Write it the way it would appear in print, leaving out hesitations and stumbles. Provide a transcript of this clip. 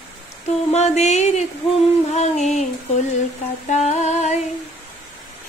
তোমাদের ঘুম ভাঙে কলকাতায়।